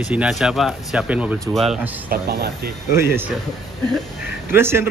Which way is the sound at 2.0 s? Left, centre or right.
Right.